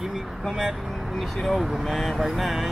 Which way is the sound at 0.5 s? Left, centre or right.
Centre.